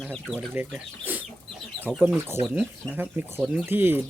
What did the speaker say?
นะครับ ตัวเล็กๆเนี่ย เขาก็มีขนนะครับ มีขนที่